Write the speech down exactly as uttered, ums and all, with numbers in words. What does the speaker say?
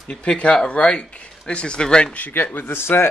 You pick out a rake. This is the wrench you get with the set.